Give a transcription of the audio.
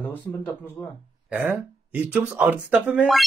بولسۇن بىرنى تاپىمىزغۇ. ھە؟ ھېچ بولمىسا ئارتىس تاپىمىز.